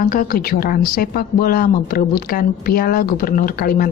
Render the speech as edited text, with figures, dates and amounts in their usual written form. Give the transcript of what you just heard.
Rangka kejuaraan sepak bola memperebutkan Piala Gubernur Kalimantan.